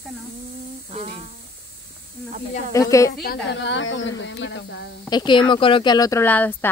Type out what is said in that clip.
Es que yo me acuerdo que al otro lado está.